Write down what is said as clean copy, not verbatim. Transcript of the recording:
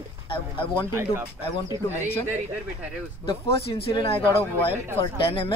I wanted to mention the first insulin I got a vial for 10 ml.